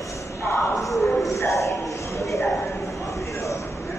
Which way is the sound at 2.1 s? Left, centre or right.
Left.